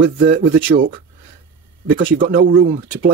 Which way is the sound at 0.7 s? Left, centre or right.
Right.